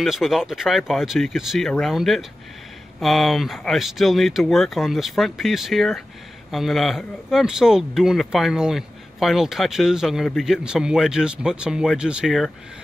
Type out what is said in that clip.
This without the tripod so you can see around it. I still need to work on this front piece here. I'm still doing the final touches. I'm gonna be getting some wedges, put some wedges here.